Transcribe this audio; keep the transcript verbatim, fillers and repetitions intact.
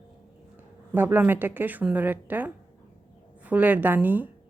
ভাবলাম এটাকে সুন্দর একটা ফুলের দানি।